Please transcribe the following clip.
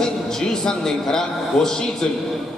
2013年から5シーズン。